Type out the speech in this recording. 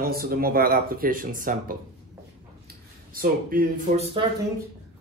Also the mobile application sample. So before starting,